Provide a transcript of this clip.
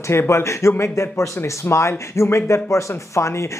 Table, you make that person smile, you make that person funny.